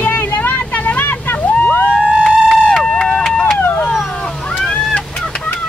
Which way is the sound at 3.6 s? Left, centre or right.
Left.